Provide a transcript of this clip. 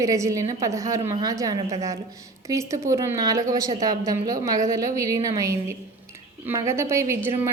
విరజిల్లిన 16 మహాజానపదాలు. క్రీస్తుపూర్వం 4వ శతాబ్దంలో మగధలో విలీనమైంది. మగధపై విజృంభణ.